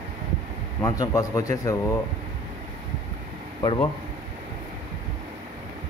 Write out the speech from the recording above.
మంచం కోసకొచ్చేసావు, పడిపో.